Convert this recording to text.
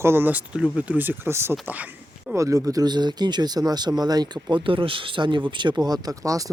Коло нас тут, любі друзі, красота. Ну, от, любі друзі, закінчується наша маленька подорож. Сьогодні взагалі погода класна.